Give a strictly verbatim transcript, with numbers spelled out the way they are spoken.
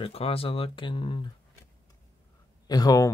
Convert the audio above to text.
Rayquaza looking. Oh.